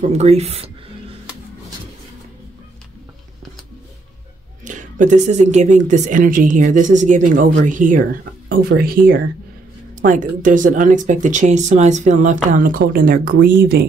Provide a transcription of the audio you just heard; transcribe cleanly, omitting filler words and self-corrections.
From grief. But this isn't giving this energy here. This is giving over here, over here. Like there's an unexpected change. Somebody's feeling left out in the cold and they're grieving.